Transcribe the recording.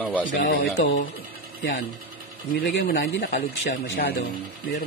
Washer. Diba, oh, ito, yan. Kung nilagay mo na, hindi nakalog siya masyado. Meron.